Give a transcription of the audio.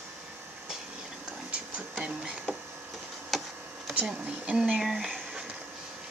Okay, and I'm going to put them gently in there.